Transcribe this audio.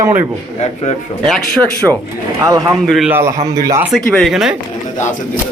কেমন হইব? 100 100। 100 100। আলহামদুলিল্লাহ, আলহামদুলিল্লাহ। আছে কি ভাই এখানে? আছে।